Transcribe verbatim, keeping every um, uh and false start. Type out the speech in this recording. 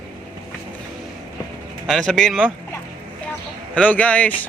Ano sabihin mo? Hello guys!